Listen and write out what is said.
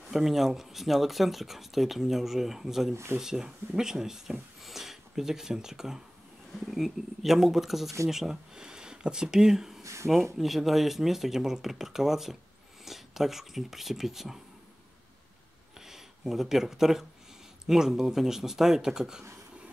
Поменял, снял эксцентрик, стоит у меня уже на заднем колесе обычная система, без эксцентрика. Я мог бы отказаться, конечно, от цепи, но не всегда есть место, где можно припарковаться, так что где-нибудь прицепиться. Вот, во-первых. Во-вторых, можно было, конечно, ставить, так как